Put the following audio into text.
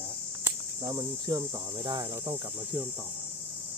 แล้วมันเชื่อมต่อไม่ได้ เราต้องกลับมาเชื่อมต่อ